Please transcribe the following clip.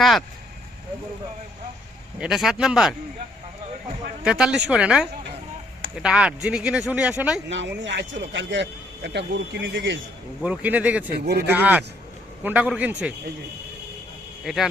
7, এটা 7 নাম্বার, 43 করে না? এটা 8। যিনি কিনেছে উনি আসে নাই? না, উনি আসছিল কালকে, একটা গরু কিনে দিয়ে গেছে। গরু কিনে দেখেছে। এটা গরু দেখে 8। কোনটা গরু কিনছে? এই যে। এটা।